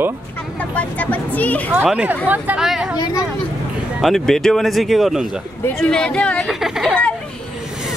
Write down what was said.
अनि भेट्यो भने चाहिँ के गर्नुहुन्छ?